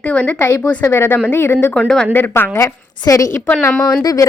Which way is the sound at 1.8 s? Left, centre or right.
Centre.